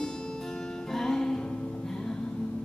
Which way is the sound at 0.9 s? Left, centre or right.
Centre.